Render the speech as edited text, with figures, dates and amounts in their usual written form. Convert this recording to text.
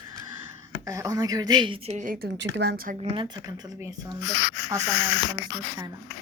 Ona göre değiştirecektim. Çünkü ben takvimden takıntılı bir insanımdır. Asla yanlış olmasını sevmem.